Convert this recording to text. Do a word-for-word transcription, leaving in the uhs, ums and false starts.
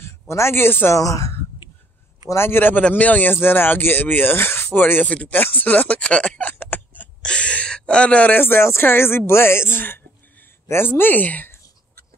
When I get some, when I get up in the millions, then I'll get me a forty or fifty thousand dollar car. I know that sounds crazy, but that's me.